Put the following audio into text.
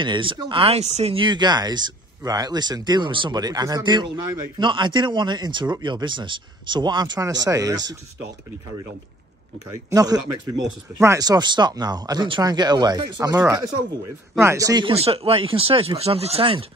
Is I seen you guys, right, listen, dealing with somebody, and I didn't want to interrupt your business. So what I'm trying to say is... I asked you to stop, and you carried on. Okay, no, so that makes me more suspicious. Right, so I've stopped now. I didn't try and get away. Okay, so I'm all right. Get this over with. Right, so you can search me because I'm detained.